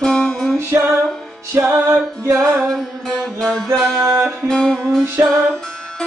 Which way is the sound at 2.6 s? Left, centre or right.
Centre.